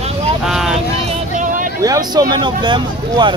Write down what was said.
And we have so many of them who are